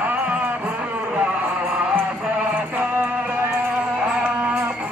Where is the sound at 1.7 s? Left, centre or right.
Right.